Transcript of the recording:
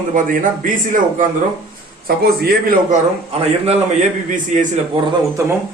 வந்து பாத்தீங்கன்னா பிசில உட்காந்துரும். சப்போஸ் ஏபில உட்காரும். ஆனா இருந்தாலும் நம்ம ஏபிபிசி ஏசில போடுறதா உத்தமம்.